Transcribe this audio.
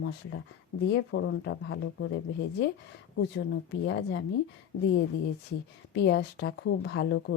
মশলা দিয়ে ফোড়নটা ভালো করে ভেজে কুচনো পেঁয়াজ আমি দিয়ে দিয়েছি। পেঁয়াজটা খুব ভালো করে।